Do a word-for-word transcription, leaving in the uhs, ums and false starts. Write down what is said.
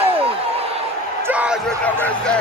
Jersey number